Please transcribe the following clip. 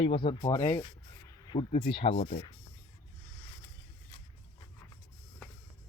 বছর পরে উঠতেছি স্বাগতে।